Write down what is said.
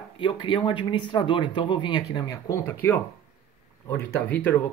E eu criei um administrador. Então vou vir aqui na minha conta aqui, ó, onde está Vitor, eu vou